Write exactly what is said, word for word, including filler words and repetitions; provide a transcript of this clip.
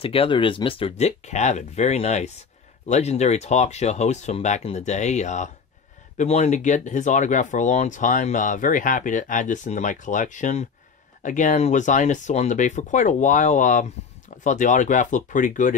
Together it is Mister Dick Cavett. Very nice. Legendary talk show host from back in the day. Uh, been wanting to get his autograph for a long time. Uh, very happy to add this into my collection. Again, was eyeing this on the bay for quite a while. Uh, I thought the autograph looked pretty good.